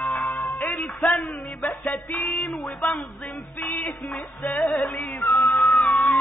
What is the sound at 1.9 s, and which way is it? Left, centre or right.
Music, left.